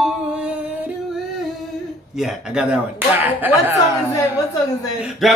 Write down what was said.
Yeah, I got that one. What song is it? What song is it?